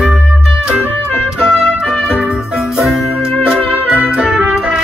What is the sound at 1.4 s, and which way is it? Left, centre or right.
Music, centre.